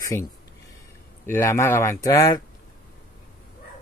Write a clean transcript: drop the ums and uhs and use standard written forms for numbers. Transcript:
Fin. La maga va a entrar.